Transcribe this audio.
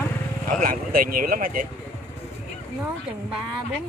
Ổng làm cũng tiền nhiều lắm hả chị? Nó chừng 3-4.